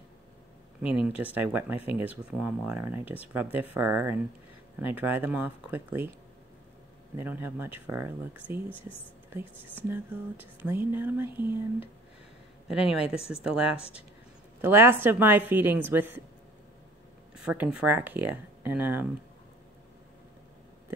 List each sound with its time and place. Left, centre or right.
0.8 s speech: centre
7.2 s speech: centre
13.7 s speech: left
14.6 s speech: centre
17.4 s speech: centre